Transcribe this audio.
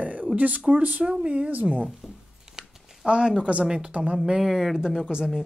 O discurso é o mesmo. Ai, meu casamento tá uma merda, meu casamento.